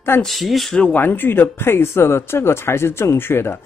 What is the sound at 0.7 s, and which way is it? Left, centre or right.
Speech, centre.